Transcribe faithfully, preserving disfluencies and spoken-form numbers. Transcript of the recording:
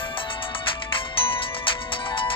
(no speech)